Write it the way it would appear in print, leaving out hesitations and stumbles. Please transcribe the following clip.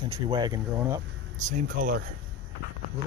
Century wagon growing up. Same color.